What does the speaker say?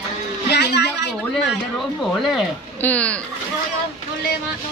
Ya, ayo, ayo, ayo, boleh, jeruk boleh. Ayo, boleh, Mak.